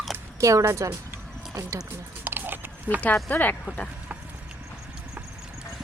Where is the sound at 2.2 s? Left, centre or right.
Right.